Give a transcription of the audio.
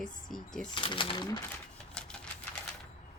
7470.